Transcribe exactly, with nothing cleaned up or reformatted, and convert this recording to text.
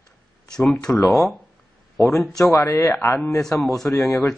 Zoom tool로 오른쪽 아래의 안내선 모서리 영역을.